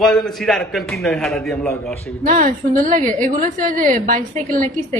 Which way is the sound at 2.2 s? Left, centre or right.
Right.